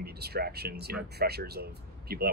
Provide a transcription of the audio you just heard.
Be distractions, you know, pressures of people that